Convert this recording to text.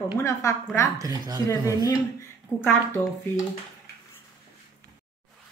Pe mână fac curat și revenim cu cartofii.